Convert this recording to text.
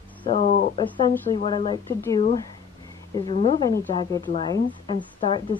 So essentially what I like to do is remove any jagged lines and start the